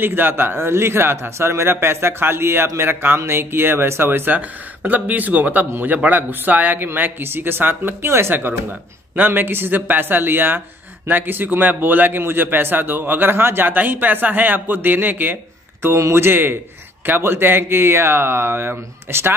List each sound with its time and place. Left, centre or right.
0.0 s a man's voice: right
16.0 s a man's voice: right